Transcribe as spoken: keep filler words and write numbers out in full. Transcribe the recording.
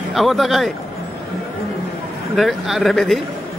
Ha vuelto a caer. Re- a repetir.